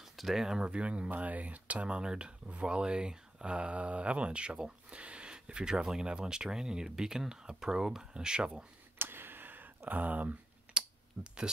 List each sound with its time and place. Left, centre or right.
0.0 s speech: centre
0.7 s speech: right
1.1 s speech: right
1.9 s speech: right
8.9 s a sound: right
9.8 s speech: right